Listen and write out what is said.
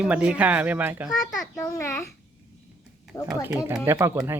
สวัสดีค่ะบ๊ายบายก่อน พ่อตดตรงไหนหนู โอเค กดได้ไหม ครับเดี๋ยวพ่อกดให้